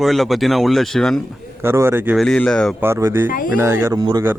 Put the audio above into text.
கோயிலில் பார்த்தீங்கன்னா உள்ள சிவன், கருவறைக்கு வெளியில் பார்வதி, விநாயகர், முருகர்.